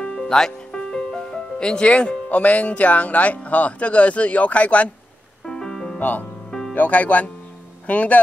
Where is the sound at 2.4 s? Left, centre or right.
Left.